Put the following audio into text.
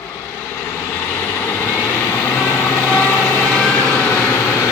(no speech)